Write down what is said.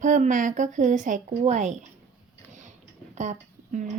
เพิ่มมาก็คือใส่กล้วย กับ